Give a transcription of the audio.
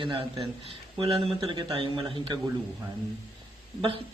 Natin, wala naman talaga tayong malaking kaguluhan. Bakit?